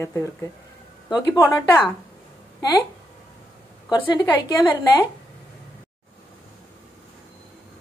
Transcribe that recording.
ഇവർക്ക് നോക്കി പോണോട്ടാ. കുറച്ച് കഴിഞ്ഞിട്ട് കഴിക്കാൻ വരണേ.